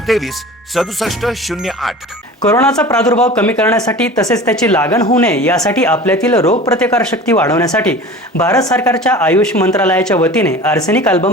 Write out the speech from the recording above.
236708. कोरोनाचा प्रादुर्भाव कमी करण्यासाठी तसेच त्याची लागण होऊ नये यासाठी आपल्यातील रोगप्रतिकारशक्ती वाढवण्यासाठी भारत सरकारच्या आयुष मंत्रालयाच्या वतीने आर्सेनिक अल्बम.